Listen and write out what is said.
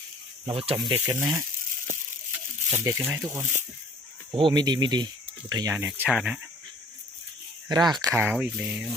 เรามาจอมเด็ดกันไหมฮะ จอมเด็ดกันไหมทุกคน โอ้โหไม่ดีไม่ดี อุทยานแห่งชาติฮะ รากขาวอีกแล้ว